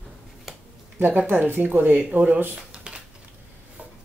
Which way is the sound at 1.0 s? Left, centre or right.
Right.